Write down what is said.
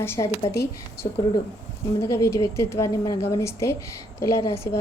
రాశ్యాధిపతి శుక్రుడు. ముందుగా వీరి వ్యక్తిత్వాన్ని మనం గమనిస్తే తులారాశి వారు.